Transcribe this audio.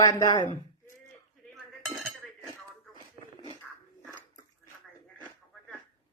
บ้านได้ ทีนี้มันก็จะไปเดือดร้อนตรงที่สามีเราอะไรเงี้ยค่ะเขาก็จะ